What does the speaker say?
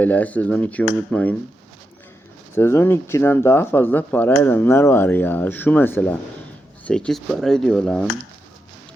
Beyler, sezon 2'yi unutmayın. Sezon 2'den daha fazla para edenler var ya. Şu mesela 8 para ediyor lan.